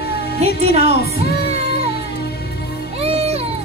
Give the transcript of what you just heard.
Hebt ihn auf.